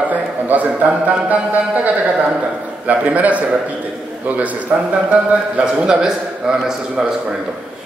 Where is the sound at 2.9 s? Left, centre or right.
Right.